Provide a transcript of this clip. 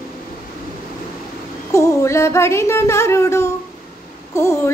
కూలబడిన నరుడు.